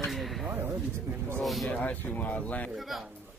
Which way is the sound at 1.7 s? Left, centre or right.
Left.